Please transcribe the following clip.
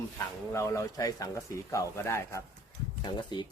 ถังเราใช้สังกะสีเก่าก็ได้ครับ สังกะสี